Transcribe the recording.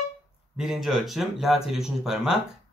Birinci ölçüm. La teli üçüncü parmak.